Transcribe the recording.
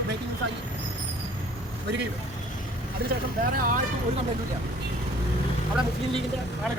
Breaking ന്യൂസായി വരികയും അതിനുശേഷം വേറെ ആർക്കും ഒരു കംപ്ലൈൻറ്റും ഇല്ല. അവിടെ മുസ്ലിം ലീഗിന്റെ ആളുകൾ.